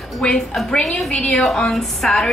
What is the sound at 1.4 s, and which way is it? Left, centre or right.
Speech, centre.